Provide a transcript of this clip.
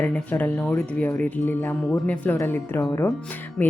ಎರಡನೇ ಫ್ಲೋರಲ್ಲಿ ನೋಡಿದ್ವಿ, ಅವ್ರು ಇರಲಿಲ್ಲ. ಮೂರನೇ ಫ್ಲೋರಲ್ಲಿದ್ದರು ಅವರು.